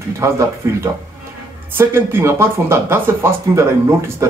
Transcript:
It has that filter. Second thing, apart from that, that's the first thing that I noticed, that